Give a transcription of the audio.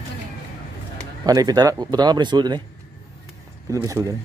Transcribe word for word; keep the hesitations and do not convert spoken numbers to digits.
Panay pintana, butang pa ni sud ni. Pila pa ni sud ni.